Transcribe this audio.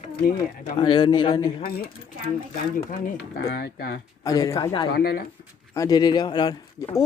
นี่ไอ้ดำ เดินนี่เดินนี่ อยู่ข้างนี้ดำอยู่ข้างนี้ กายกา เอาเดี๋ยว ขาใหญ่ สอนได้แล้ว เดี๋ยวเดี๋ยวเดี๋ยวเรา